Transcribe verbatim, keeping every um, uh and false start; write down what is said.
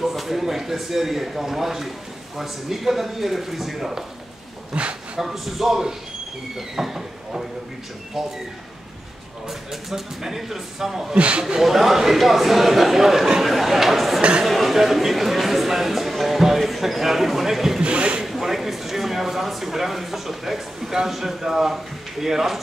Toga filma i te serije kao mlađi, koja se nikada nije reprizirala. Kako se zoveš? Kunta Kinte, ovaj ga bičem Tobi. Sad, mene interesuje samo... Odakle ta zelena boja? Ono što sam zapravo htio da pitam jeste sledeće. Ovaj, po nekim, po nekim, po nekim istraživanjima, evo danas je u Vremenu izašao tekst i kaže da je različito.